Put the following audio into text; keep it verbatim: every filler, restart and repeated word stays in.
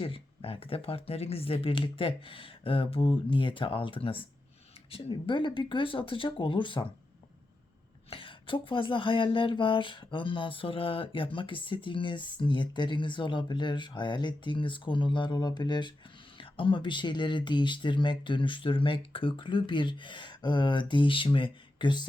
Belki de partnerinizle birlikte e, bu niyeti aldınız. Şimdi böyle bir göz atacak olursam çok fazla hayaller var. Ondan sonra yapmak istediğiniz niyetleriniz olabilir, hayal ettiğiniz konular olabilir. Ama bir şeyleri değiştirmek, dönüştürmek, köklü bir e, değişimi göstermek.